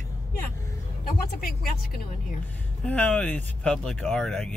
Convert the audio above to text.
Yeah. Now what's a big whale's doing here? Oh, it's public art, I guess.